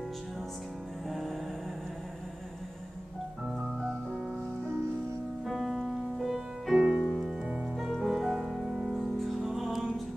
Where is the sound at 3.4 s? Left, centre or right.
Centre.